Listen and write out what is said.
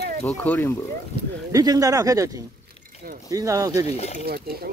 无可能无。你顶早哪有摕著钱？你哪有摕著钱？